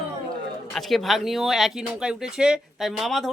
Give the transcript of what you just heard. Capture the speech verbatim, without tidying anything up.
আজকে ভাগ্নিও একই নৌকায় উঠেছে, তাই মামা।